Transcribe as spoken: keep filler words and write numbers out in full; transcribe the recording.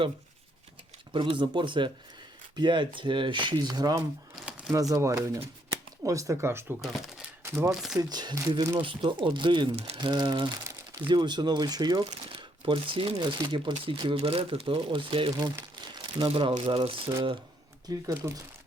Приблизно порція п'ять-шість грам на заварювання. Ось така штука. двадцять дев'яносто один. Е, З'явився новий чайок порційний, оскільки порційки ви берете, то ось я його набрав зараз. Е, Кілька тут.